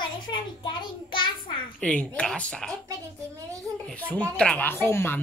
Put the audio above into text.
Fabricar en casa. En casa. Esperen que me dejen Es un trabajo.